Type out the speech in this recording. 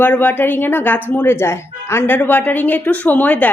Over ওয়াটারিংয়ে না গাছ মরে যায়, আন্ডার ওয়াটারিংয়ে একটু সময় দেয়।